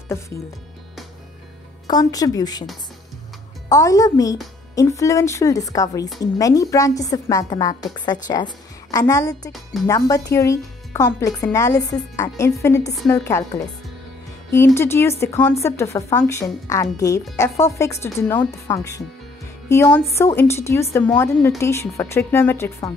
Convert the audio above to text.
The field. Contributions. Euler made influential discoveries in many branches of mathematics such as analytic, number theory, complex analysis, and infinitesimal calculus. He introduced the concept of a function and gave f of x to denote the function. He also introduced the modern notation for trigonometric functions.